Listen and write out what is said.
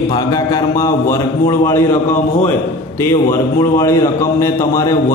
ભાગાકારમાં વર્ગમૂળવાળી રકમ હોય તો એ વર્ગમૂળવાળી રકમને તમારે